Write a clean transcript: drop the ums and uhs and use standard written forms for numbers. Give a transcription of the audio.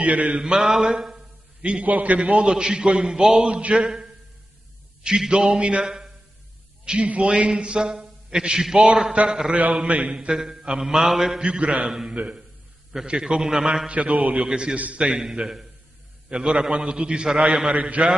Il male in qualche modo ci coinvolge, ci domina, ci influenza e ci porta realmente a male più grande, perché è come una macchia d'olio che si estende. E allora quando tu ti sarai amareggiato,